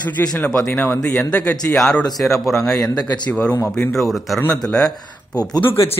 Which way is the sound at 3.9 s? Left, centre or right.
Centre.